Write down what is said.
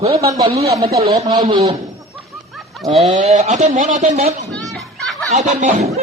เฮ้ย มันบ่เรียบ มันจะล้มเฮาอยู่ เออ เอาจนหมด เอาจนหมด เอาจนหมด